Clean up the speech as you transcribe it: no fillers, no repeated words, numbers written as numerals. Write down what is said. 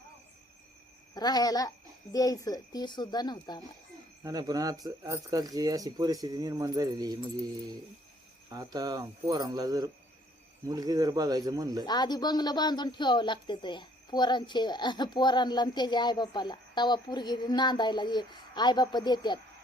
राहायला द्यायचं, ती सुद्धा नव्हतं आम्हाला. नाही नाही, पण आजकालची अशी परिस्थिती निर्माण झालेली आहे, म्हणजे आता पोरांना जर मुलगी जर बघायचं म्हणलं, आधी बंगलं बांधून ठेवावं लागते ते पोरांचे, पोरांना आणि त्याच्या आईबापाला, तवा पोरगी नांदायला आईबाप देत्यात.